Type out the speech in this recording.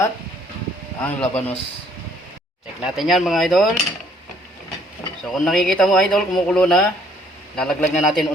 At ang labanos. Check natin yan mga idol. So kung nakikita mo idol, kumukulo na. Lalaglag na natin.